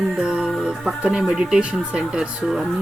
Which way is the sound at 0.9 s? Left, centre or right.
Centre.